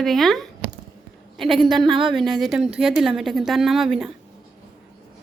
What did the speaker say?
হ্যাঁ, এটা কিন্তু আর নামাবি না, যেটা আমি ধুয়ে দিলাম এটা কিন্তু আর নামাবি না।